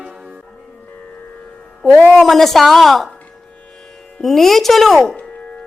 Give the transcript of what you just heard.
ఓ మనసా, నీచులు.